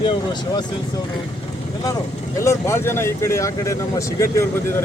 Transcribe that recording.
ಅವರು, ಶಿವ ಸೇಲ್ಸ್ ಅವರು, ಎಲ್ಲರೂ ಎಲ್ಲರೂ ಭಾಳ ಜನ ಈ ಕಡೆ ಆ ಕಡೆ ನಮ್ಮ ಶಿಗಟ್ಟಿ ಅವರು ಬಂದಿದ್ದಾರೆ.